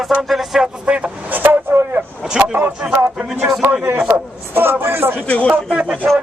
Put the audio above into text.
На самом деле сейчас тут стоит 100 человек. А что ты молчишь? Послезавтра, через 2 месяца. Сюда будет 100 тысяч человек.